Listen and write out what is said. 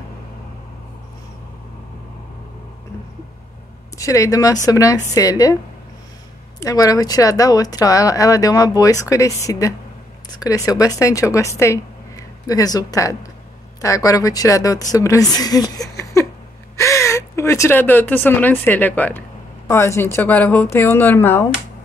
Tirei de uma sobrancelha. Agora eu vou tirar da outra, ó. Ela deu uma boa escurecida. Escureceu bastante, eu gostei do resultado. Tá, agora eu vou tirar da outra sobrancelha. Vou tirar da outra sobrancelha agora. Ó, gente, agora eu voltei ao normal.